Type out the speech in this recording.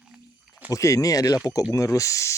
Okey, ini adalah pokok bunga ros.